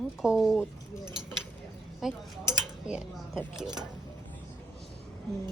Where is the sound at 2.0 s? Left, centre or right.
Centre.